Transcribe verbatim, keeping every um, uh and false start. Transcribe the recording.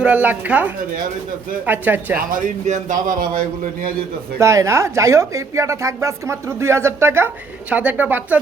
লাক্ষা। রেয়ার হইতাছে। আচ্ছা আচ্ছা। আমার ইন্ডিয়ান দাদারা ভাই এগুলো নিয়ে যেতেছে। তাই না? যাই হোক, এই পিয়াটা থাকবে আজকে মাত্র দুই হাজার টাকা, সাথে একটা বাচ্চা।